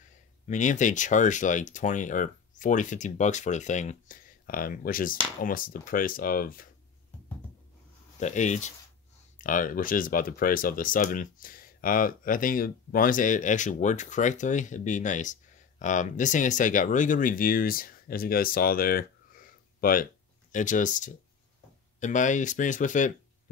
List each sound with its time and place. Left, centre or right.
0.5 s speech: left
8.2 s speech: left